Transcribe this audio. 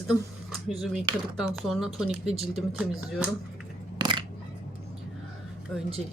Yüzümü yıkadıktan sonra tonikle cildimi temizliyorum. Önce.